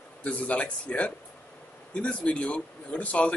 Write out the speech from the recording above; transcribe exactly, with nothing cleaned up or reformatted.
This is Alex here. In this video, we are going to solve the